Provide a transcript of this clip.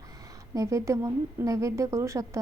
नैवेद्य म्हणून नैवेद्य करू शकता.